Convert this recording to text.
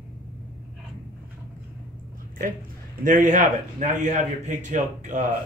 Okay, and there you have it. Now you have your pigtail